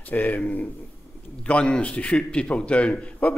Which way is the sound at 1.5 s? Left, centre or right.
Left.